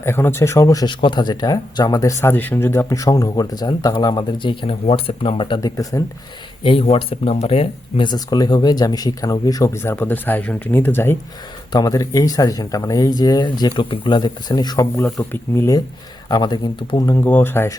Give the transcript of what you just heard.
এখন হচ্ছে সর্বশেষ কথা যেটা, যে আমাদের সাজেশন যদি আপনি সংগ্রহ করতে চান তাহলে আমাদের যে এখানে হোয়াটসঅ্যাপ নাম্বারটা দেখতেছেন, এই হোয়াটসঅ্যাপ নাম্বারে মেসেজ করলেই হবে যে আমি শিক্ষানবিশ অফিসার পদের সাজেশনটি নিতে চাই। তো আমাদের এই সাজেশনটা মানে এই যে যে টপিকগুলো দেখতেছেন এই সবগুলো টপিক মিলে আমাদের কিন্তু পূর্ণাঙ্গ সাজেশন।